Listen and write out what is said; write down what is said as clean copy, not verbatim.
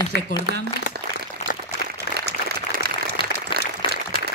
Les recordamos.